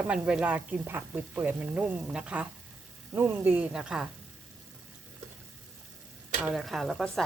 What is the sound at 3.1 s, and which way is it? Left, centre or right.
Speech, right.